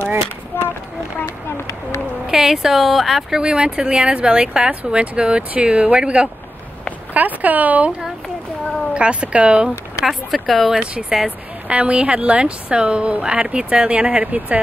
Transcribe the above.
Okay, so after we went to Leanna's ballet class, we went to go to, where did we go? Costco. Costco. Costco, as she says. And we had lunch, so I had a pizza, Leanna had a pizza.